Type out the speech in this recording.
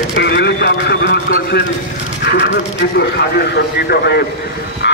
এই র্যালিতে অংশগ্রহণ করছেন সুসজ্জিত সাজে সজ্জিত হয়ে।